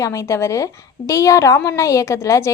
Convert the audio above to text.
அமைத்தவர். DR Ramanna இயக்கத்தில்.